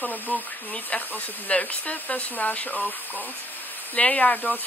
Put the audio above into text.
Van het boek niet echt als het leukste personage overkomt, leer je haar door het